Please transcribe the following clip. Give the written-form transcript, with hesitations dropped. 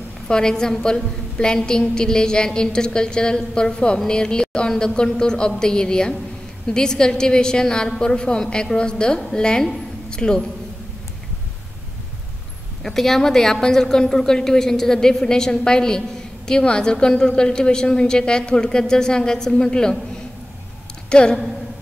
For example, planting, tillage and intercultural perform nearly on the contour of the area. These cultivation are performed across the land slope. आता यामध्ये आपण जर contour कल्टिवेशनची जर definition पाहिली किंवा जर कंटूर कल्टिवेशन म्हणजे काय थोडक्यात जर सांगायचं म्हटलं तर.